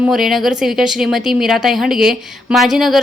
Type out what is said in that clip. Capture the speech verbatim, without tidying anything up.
मोरे, नगरसेविका श्रीमती मीराताई हंडगे, माजी नगर.